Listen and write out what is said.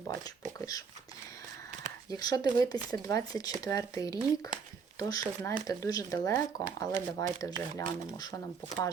Бачу поки що. Якщо дивитися 24-й рік, то що, знаєте, дуже далеко, але давайте вже глянемо, що нам покаже.